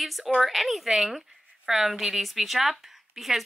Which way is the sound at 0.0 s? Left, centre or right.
Centre.